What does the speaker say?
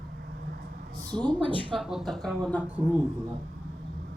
Сумочка отака вона кругла.